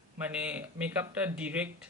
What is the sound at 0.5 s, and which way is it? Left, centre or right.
Speech, centre.